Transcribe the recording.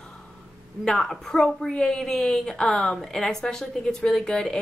not appropriating, and I especially think it's really good.